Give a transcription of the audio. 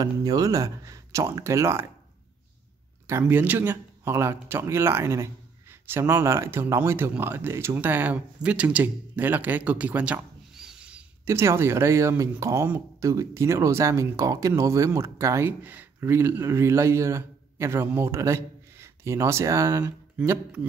Cần nhớ là chọn cái loại cảm biến trước nhé, hoặc là chọn cái loại này này, xem nó là loại thường đóng hay thường mở để chúng ta viết chương trình. Đấy là cái cực kỳ quan trọng. Tiếp theo thì ở đây mình có một từ tín hiệu đầu ra, mình có kết nối với một cái relay R1 ở đây, thì nó sẽ nhấp.